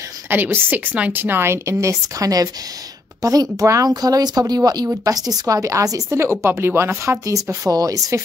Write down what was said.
And it was 6.99 in this kind of, I think brown colour is probably what you would best describe it as. It's the little bubbly one. I've had these before. It's